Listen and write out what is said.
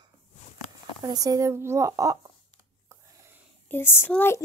Okay, so the rock is slightly